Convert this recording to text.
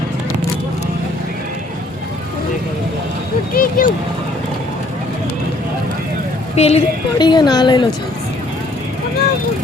પેલી પડી ગયા, ના લઈ લો, ચાલશે.